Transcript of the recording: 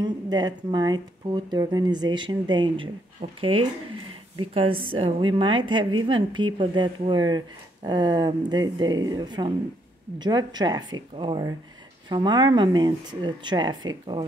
That might put the organization in danger, okay? Because we might have even people that were from drug traffic or from armament traffic or